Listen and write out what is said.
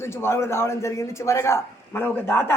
నుంచి వారు కూడా రావడం జరిగింది. చివరగా మనం ఒక దాత.